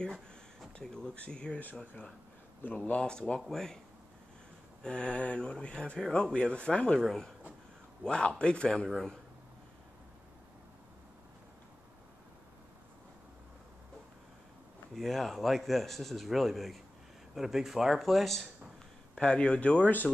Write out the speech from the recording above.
Here, take a look. See here, it's like a little loft walkway. And what do we have here? Oh, we have a family room. Wow, big family room. Yeah, I like this. This is really big. Got a big fireplace, patio doors.